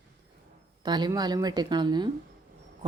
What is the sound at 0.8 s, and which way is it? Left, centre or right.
Speech, centre.